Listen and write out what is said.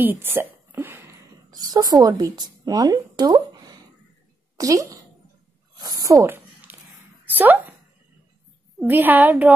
Beads. So 4 beads. 1, 2, 3, 4. So we have drawn.